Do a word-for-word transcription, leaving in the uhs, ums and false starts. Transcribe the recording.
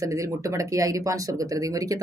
സന്നിധിയിൽ മുട്ടുമടക്കിയായിരിക്കാൻ സ്വർഗത്തിൽ ദൈവം ഒരുക്കി.